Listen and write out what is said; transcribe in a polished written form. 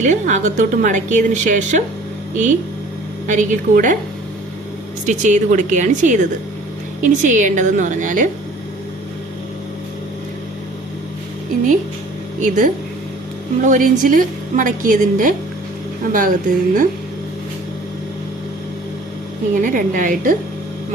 അകത്തോട്ട് മടക്കിയതിന് ശേഷം ഈ അരികിൽ കൂടെ സ്റ്റിച്ച് ചെയ്ത് കൊടുക്കുകയാണ് ചെയ്തത്. ഇനി ചെയ്യേണ്ടതെന്ന് പറഞ്ഞാൽ, ഇനി ഇത് നമ്മൾ 1 ഇഞ്ചിൽ മടക്കിയതിന്റെ ആ ഭാഗത്ത് നിന്ന് ഇങ്ങനെ രണ്ടായിട്ട്.